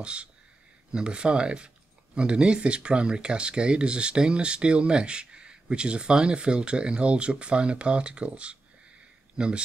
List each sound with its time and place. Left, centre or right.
0.0 s speech: right